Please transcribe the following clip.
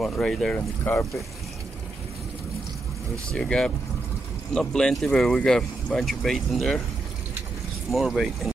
One right there on the carpet. We still got not plenty, but we got a bunch of bait in there. More bait in.